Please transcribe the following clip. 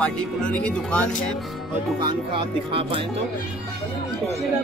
Particular ही दुकान है और दुकान को आप दिखा पाएँ तो।